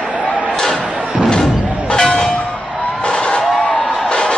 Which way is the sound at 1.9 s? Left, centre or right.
Centre.